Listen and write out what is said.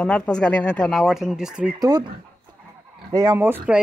Nada para as galinhas não entrar na horta, não destruir tudo. Dei almoço pra